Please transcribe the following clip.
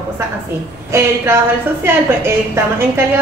Cosas así. El trabajador social, pues, está más encargado.